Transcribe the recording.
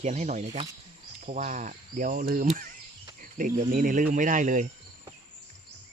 ขียนให้หน่อยนะจ๊ะ เพราะว่าเดี๋ยวลืม เลขแบบนี้เนี่ยลืมไม่ได้เลย